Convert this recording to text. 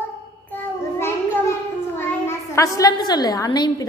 ஃபர்ஸ்ட்லேருந்து சொல்லு. அன்னையும் பிதா.